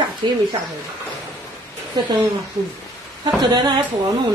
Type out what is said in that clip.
下水没下去？这等于嘛，他这点那也不好弄。